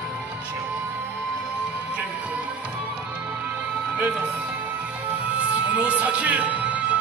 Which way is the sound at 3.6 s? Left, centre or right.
Right.